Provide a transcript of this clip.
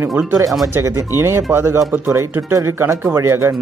உள்துறை அமைச்சகத்தின் இணைய பாதுகாப்புத்துறை ட்விட்டரில் கணக்கு வழியாக.